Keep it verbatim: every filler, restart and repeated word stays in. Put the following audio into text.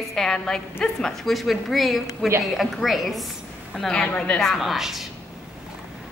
And like this much, which would brie would Yeah. be a grace. And And then like, this like that much. much.